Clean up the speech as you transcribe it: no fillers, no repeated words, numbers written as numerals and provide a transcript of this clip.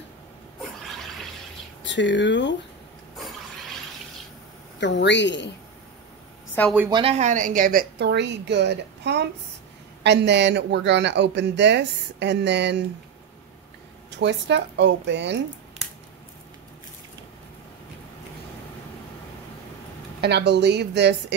2, 3. So we went ahead and gave it 3 good pumps, and then we're going to open this and then twist it open. And I believe this